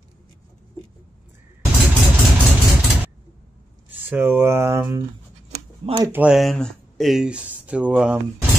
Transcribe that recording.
So my plan is to